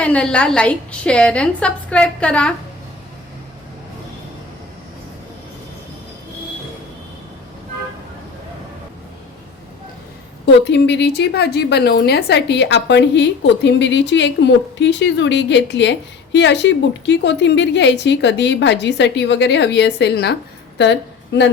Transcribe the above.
चॅनलला like, share and subscribe करा. कोथिंबिरीची भाजी बनवण्यासाठी आपण ही कोथिंबिरीची एक मोठीशी जुडी घेतली आहे. ही अशी बुटकी कोथिंबीर घ्यायची, कधी भाजीसाठी वगैरे हवी असेल ना तर.